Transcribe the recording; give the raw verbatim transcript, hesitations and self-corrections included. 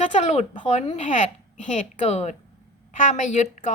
ก็จะหลุดพ้นเหตุเหตุเกิด ถ้าไม่ยึดก็